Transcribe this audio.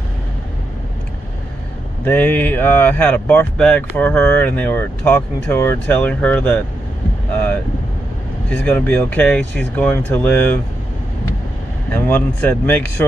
They had a barf bag for her, and they were talking to her, telling her that she's going to be okay, she's going to live. And one said, make sure